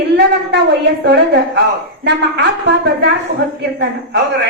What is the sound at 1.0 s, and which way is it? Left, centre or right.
A woman's voice, right.